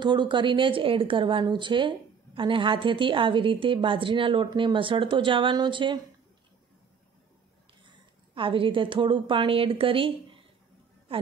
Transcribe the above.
થોડું કરીને જ એડ કરવાનું છે અને હાથેથી આવી રીતે બાજરીના લોટને મસળતો જવાનો છે. આવી રીતે થોડું પાણી એડ કરી.